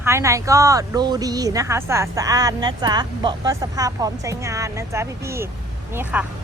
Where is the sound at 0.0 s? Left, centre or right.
Centre.